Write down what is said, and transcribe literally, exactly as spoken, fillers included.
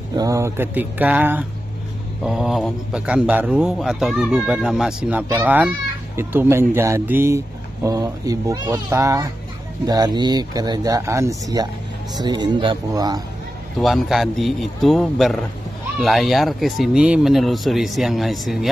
Ketika Pekanbaru atau dulu bernama Sinapelan itu menjadi ibu kota dari kerajaan Siak Sri Indrapura. Tuan Kadi itu berlayar ke sini menelusuri Sungai Siak.